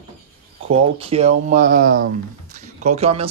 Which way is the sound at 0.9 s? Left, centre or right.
Centre.